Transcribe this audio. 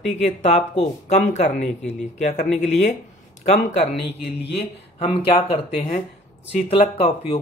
के ताप को कम करने के लिए, क्या करने के लिए, कम करने के लिए हम क्या करते हैं, शीतलक का उपयोग।